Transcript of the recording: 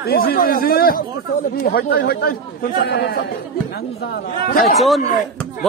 Easy, easy. Hoi tai, hoi tai. Hun sak, hun sak. Hai chun.